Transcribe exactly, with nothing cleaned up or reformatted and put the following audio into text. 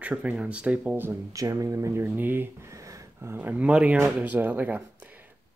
Tripping on staples and jamming them in your knee. Uh, I'm mudding out. There's a like a